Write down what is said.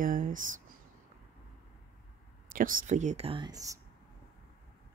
Just for you guys.